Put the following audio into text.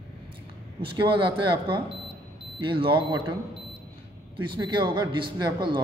उसके बाद आता है आपका ये लॉक बटन। तो इसमें क्या होगा, डिस्प्ले आपका लॉक।